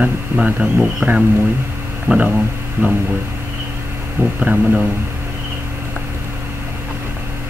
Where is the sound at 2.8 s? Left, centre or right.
Right.